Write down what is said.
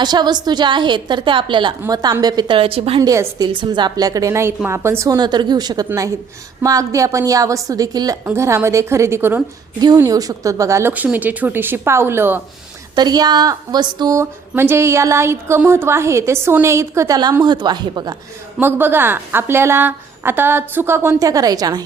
अशा वस्तू ज्या आहेत तर त्या आपल्याला मग तांब्या पितळाची भांडी असतील समजा आपल्याकडे नाहीत, मग आपण सोनं तर घेऊ शकत नाहीत, मग अगदी आपण या वस्तू देखील घरामध्ये खरेदी करून घेऊन येऊ शकतो. बघा लक्ष्मीची छोटीशी पावलं, तर या वस्तू म्हणजे याला इतकं महत्त्व आहे, ते सोन्या इतकं त्याला महत्त्व आहे बघा. मग बघा आपल्याला आता चुका कोणत्या करायच्या नाही.